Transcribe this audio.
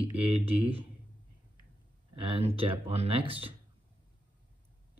AD and tap on next.